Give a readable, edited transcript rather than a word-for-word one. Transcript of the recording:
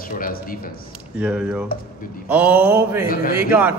Short ass defense. Yeah, yo. Good defense. Oh, baby, they got.